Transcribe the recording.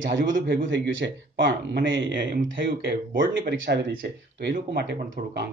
જાજુ બધું ભેગું થઈ ગયું છે, પણ મને એમ થયું કે બોર્ડની પરીક્ષા આવી રહી છે તો એ લોકો માટે પણ થોડું કામ.